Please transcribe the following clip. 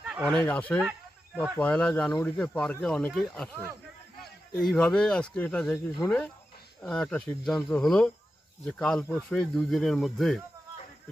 অনেক আসে, বা 1 জানুয়ারিতে পার্কে অনেকেই আসে। এইভাবে আজকে এটা দেখে শুনে একটা সিদ্ধান্ত হলো যে কাল পরশু এই দুদিনের মধ্যে।